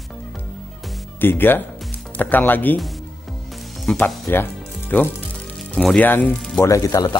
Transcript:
3, tekan lagi 4 ya. Tuh. Kemudian boleh kita letak.